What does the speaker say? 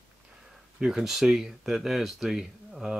You can see that there's the